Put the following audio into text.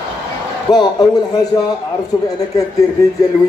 Bon، أول حاجة عرفتوا بان كان ديربي ديال.